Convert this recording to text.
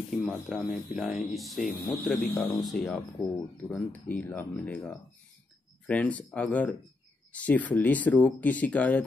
की मात्रा में पिलाएं। इससे मूत्र विकारों से आपको तुरंत ही लाभ मिलेगा। फ्रेंड्स, अगर सिफिलिस रोग की शिकायत।